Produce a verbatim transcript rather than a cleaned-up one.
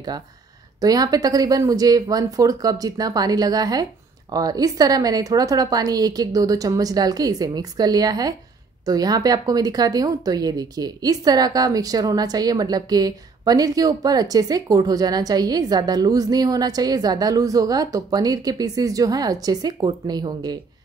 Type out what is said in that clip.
तो यहाँ पे तकरीबन मुझे one fourth cup जितना पानी लगा है और इस तरह मैंने थोड़ा थोड़ा पानी एक एक दो दो चम्मच डाल के इसे मिक्स कर लिया है। तो यहाँ पे आपको मैं दिखाती हूँ। तो ये देखिए, इस तरह का मिक्सचर होना चाहिए, मतलब कि पनीर के ऊपर अच्छे से कोट हो जाना चाहिए, ज़्यादा लूज़ नहीं होना चाहिए। ज़्यादा लूज़ होगा तो पनीर के पीसेस जो हैं अच्छे से कोट नहीं होंगे।